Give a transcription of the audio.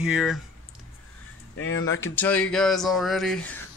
Here, and I can tell you guys already,